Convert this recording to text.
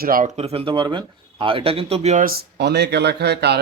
Out করে ফেলতে পারবেন। আর এটা কিন্তু ভিউয়ার্স অনেক এলাকায়।